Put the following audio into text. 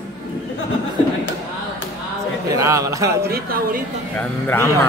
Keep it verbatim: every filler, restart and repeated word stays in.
Esperaba la... Ahorita, ahorita. Gran drama.